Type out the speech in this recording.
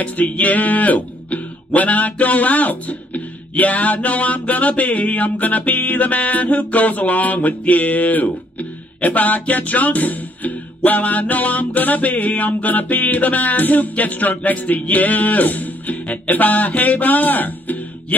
Next to you. When I go out, yeah, I know I'm gonna be the man who goes along with you. If I get drunk, well, I know I'm gonna be the man who gets drunk next to you. And if I haver, yeah.